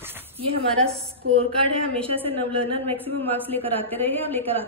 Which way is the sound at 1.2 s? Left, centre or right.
Right.